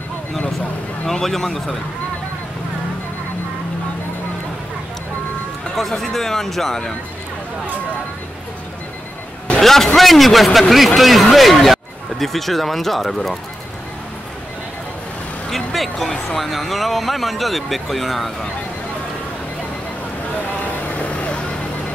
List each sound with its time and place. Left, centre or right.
1.0 s speech: centre
5.8 s speech: centre
9.6 s a sound: centre
9.9 s speech: centre
15.5 s speech: centre
20.6 s vehicle: left